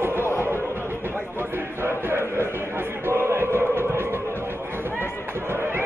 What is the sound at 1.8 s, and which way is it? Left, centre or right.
Chant, right.